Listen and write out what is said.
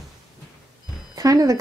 Kind of the